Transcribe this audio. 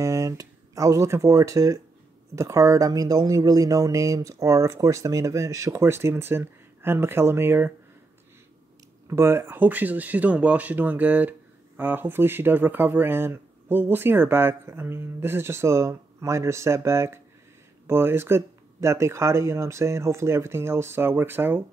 And I was looking forward to the card. I mean, the only really known names are, of course, the main event, Shakur Stevenson and Mikaela Mayer. But I hope she's doing well. She's doing good. Hopefully she does recover, and we'll see her back. I mean, this is just a minor setback, but it's good that they caught it, you know what I'm saying? Hopefully everything else works out.